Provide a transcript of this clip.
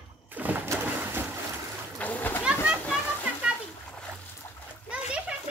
Eu vou estragar pra Gabi. Não deixa.